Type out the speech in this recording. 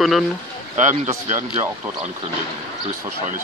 Können? Das werden wir auch dort ankündigen, höchstwahrscheinlich.